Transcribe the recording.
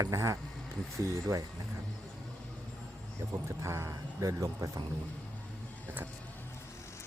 นะฮะเป็นฟรีด้วยนะครับ เดี๋ยวผมจะพาเดินลงไปฝั่งนู้น นะครับ